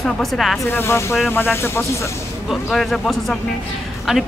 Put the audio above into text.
बसेर हाँसेर गफ गरेर मजाले चाहिँ बस्नु गरेर चाहिँ बस्न सक्ने। अनि।